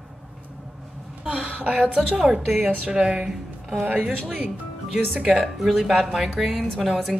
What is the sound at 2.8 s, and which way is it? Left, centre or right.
Speech, right.